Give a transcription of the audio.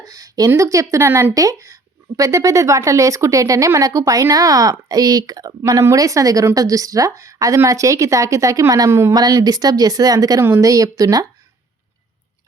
ఎందుకు చెప్తున్నానంటే పెద్ద పెద్ద వాటిల్లో వేసుకుంటే ఏంటంటే మనకు పైన ఈ మనం ముడేసిన దగ్గర ఉంటుంది చూసారా, అది మన చేయికి తాకి తాకి మనల్ని డిస్టర్బ్ చేస్తుంది. అందుకని ముందే చెప్తున్నా.